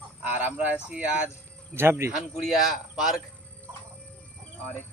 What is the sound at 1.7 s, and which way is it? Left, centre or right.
Speech, right.